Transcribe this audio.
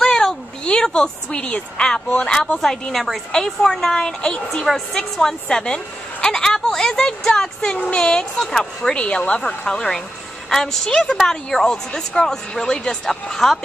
Little beautiful sweetie is Apple, and Apple's ID number is A4980617. And Apple is a dachshund mix. Look how pretty. I love her coloring. She is about a year old, so this girl is really just a puppy.